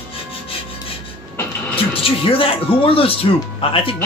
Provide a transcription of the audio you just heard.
Dude, did you hear that? Who were those two? I think.